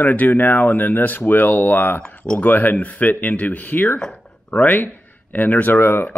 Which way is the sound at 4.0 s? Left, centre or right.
Centre.